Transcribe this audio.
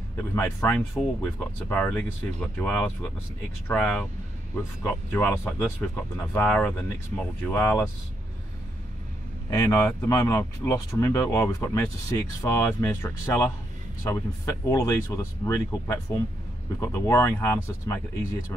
That we've made frames for. We've got Subaru Legacy, we've got Dualis, we've got Nissan X-Trail, we've got Dualis like this, we've got the Navara, the next model Dualis. And at the moment I've lost remember, well, we've got Mazda CX-5, Mazda Axela, so we can fit all of these with this really cool platform. We've got the wiring harnesses to make it easier to